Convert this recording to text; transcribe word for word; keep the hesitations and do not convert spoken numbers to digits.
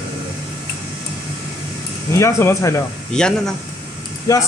你要什么材料？一样的呢。要。